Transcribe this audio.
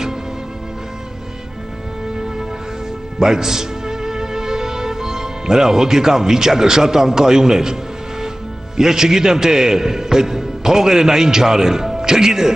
Բայց նրա հոգեկան վիճակը շատ անկայուն էր։ Ես չգիտեմ, թե այդ փողերը նա ինչ արել, չգիտեմ։